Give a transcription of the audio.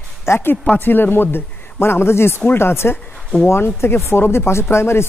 একই পাঁচিলের মধ্যে, মানে আমাদের যে স্কুলটা আছে 1 থেকে 4 অবধি পাশে প্রাইমারি।